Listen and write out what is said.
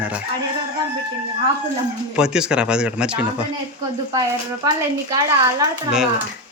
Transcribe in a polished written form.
ఆడ 20 రూపాయలు పెట్టింది ఆకులు. పో, తీసుకురా, 10 గంట మర్చిపోయినా పో. ఎత్తుకోద్దు, 20 రూపాయలు ఎన్ని కాడ అల్లాడుతున్నావా? లేదు.